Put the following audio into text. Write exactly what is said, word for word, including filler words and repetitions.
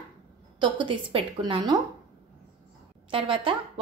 తొక్కు తీసి పెట్టుకున్నాను. తర్వాత.